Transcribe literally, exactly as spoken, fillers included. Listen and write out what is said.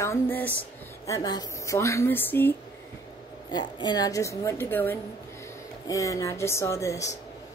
Found this at my pharmacy, and I just went to go in, and I just saw this.